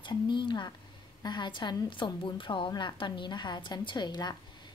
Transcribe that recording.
ฉันนิ่งละ นะคะ ฉันสมบูรณ์พร้อมละตอนนี้นะคะ ฉันเฉยละ